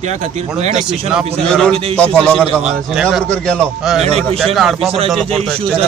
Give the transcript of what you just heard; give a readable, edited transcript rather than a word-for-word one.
त्या खातीर land acquisition ऑफिसराचेर तो फॉलो करता. शिंगणापूरकर गेलो. लँड एक्विशन ऑफिसराचे जे इश्यूज.